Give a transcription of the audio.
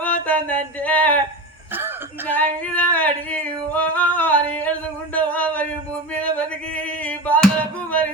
పోతుందంటే నా మీద పడి ఓ అని ఏడుచుకుంటూ మరి భూమి మీద బతికి బాధలకు మరి.